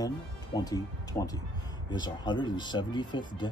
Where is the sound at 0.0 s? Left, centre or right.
Centre.